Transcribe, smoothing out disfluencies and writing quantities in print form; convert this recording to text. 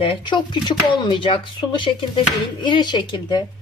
Çok küçük olmayacak, sulu şekilde değil, iri şekilde.